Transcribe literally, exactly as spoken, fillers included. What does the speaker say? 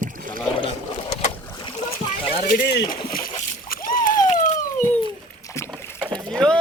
শালার বিড়ি।